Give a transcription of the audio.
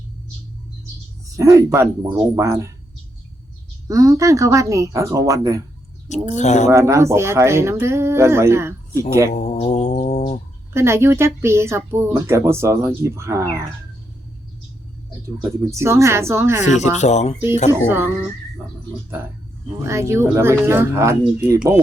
ใช่ บ้านหม่องลงมานะ ทางเข้าวัดนี่ ทางเข้าวัดเนี่ย โอ้ ครับ ว่านางบอก เสียใจนำเด้อ เอิ้นว่า ค่ะ อีแก๊ก โอ้ เพิ่นอายุจักปีค่ะปู่ มันเกิด พ.ศ. 25 อายุก็จะเป็น 2525 42 ครับผม 42 มันตาย โอ้ อายุ แล้วมาเขียน เพิ่นเนาะ ทานที่บ่